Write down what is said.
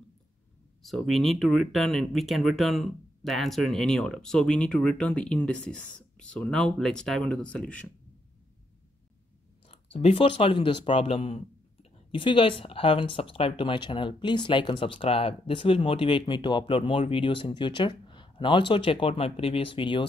So we need to return, and we can return the answer in any order. So we need to return the indices. So now let's dive into the solution. So before solving this problem, if you guys haven't subscribed to my channel, please like and subscribe. This will motivate me to upload more videos in future. And also check out my previous videos.